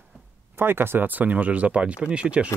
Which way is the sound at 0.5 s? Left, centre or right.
Right.